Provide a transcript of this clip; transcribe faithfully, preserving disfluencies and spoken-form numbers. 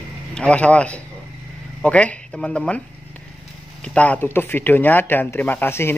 Awas, awas. Oke, teman-teman. Kita tutup videonya dan terima kasih ini.